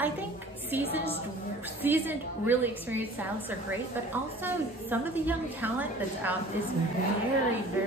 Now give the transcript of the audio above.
I think seasoned, really experienced stylists are great, but also some of the young talent that's out is very, very